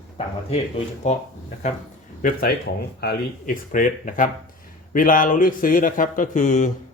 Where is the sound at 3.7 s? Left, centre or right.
Left.